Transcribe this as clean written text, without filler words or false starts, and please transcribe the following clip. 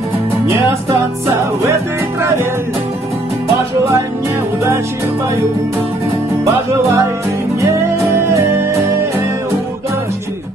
Не остаться в этой траве. Пожелай мне удачи в бою, пожелай мне удачи.